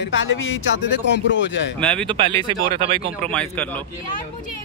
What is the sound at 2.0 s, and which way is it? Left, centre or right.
Speech, right.